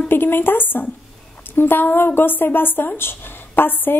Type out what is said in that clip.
pigmentação. Então, eu gostei bastante, passei.